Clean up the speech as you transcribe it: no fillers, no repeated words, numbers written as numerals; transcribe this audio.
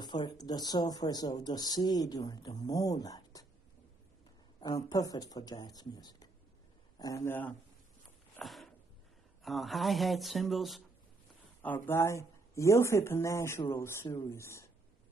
For the surface of the sea during the moonlight. Perfect for jazz music. And hi-hat cymbals are by Yofip Natural Series.